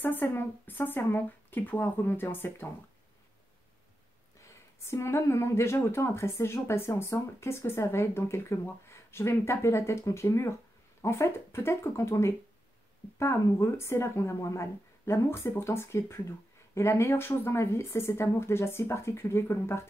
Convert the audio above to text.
sincèrement, sincèrement qu'il pourra remonter en septembre. Si mon homme me manque déjà autant après 16 jours passés ensemble, qu'est-ce que ça va être dans quelques mois? Je vais me taper la tête contre les murs. En fait, peut-être que quand on n'est pas amoureux, c'est là qu'on a moins mal. L'amour, c'est pourtant ce qui est le plus doux. Et la meilleure chose dans ma vie, c'est cet amour déjà si particulier que l'on partage.